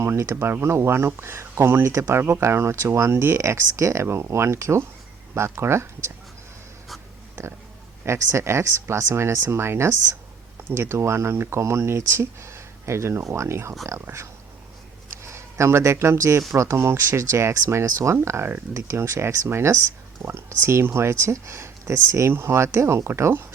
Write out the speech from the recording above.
নিতে পারবো না, ওয়ানও কমন নিতে পারবো, কারণ হচ্ছে ওয়ান দিয়ে এক্সকে এবং ওয়ানকেও ভাগ করা যায়। এক্সের এক্স, প্লাসে মাইনাসে মাইনাস, যেহেতু ওয়ান আমি কমন নিয়েছি, এর জন্য ওয়ানই হবে আবার। তো আমরা দেখলাম যে প্রথম অংশের যে x minus one আর দ্বিতীয় অংশে x minus one same হয়েছে। তো সেম হওয়াতে অঙ্কটাও।